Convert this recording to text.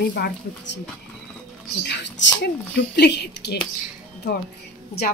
আমি বার করছি, এটা হচ্ছে ডুপ্লিকেট কেক। ধর যা।